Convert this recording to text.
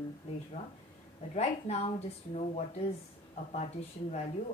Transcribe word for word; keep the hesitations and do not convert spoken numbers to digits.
Later on. But right now, just to know what is a partition value.